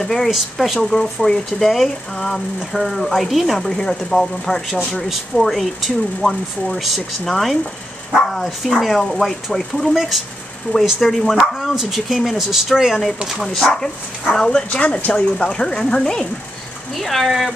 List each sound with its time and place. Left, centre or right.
0.0 s speech: centre
0.8 s speech: centre
3.5 s speech: centre
13.4 s speech: centre
14.5 s speech: left
15.1 s speech: centre